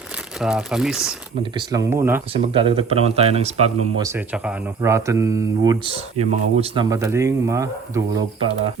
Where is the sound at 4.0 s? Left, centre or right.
Centre.